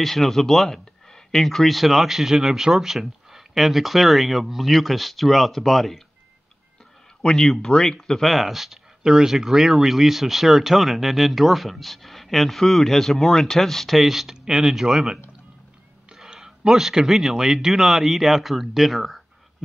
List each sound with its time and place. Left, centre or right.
0.0 s speech: centre
7.2 s speech: centre
8.2 s speech: centre
14.3 s speech: centre